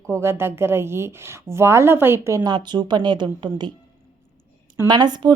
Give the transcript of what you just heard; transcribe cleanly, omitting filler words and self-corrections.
ఎక్కువగా దగ్గరయ్యి వాళ్ళ వైపే నా చూపు అనేది ఉంటుంది. మనస్ఫూర్తి.